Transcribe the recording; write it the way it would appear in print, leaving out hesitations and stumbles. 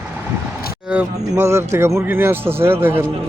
মাজার থেকে মুরগি নিয়ে আসতেছে, দেখেন।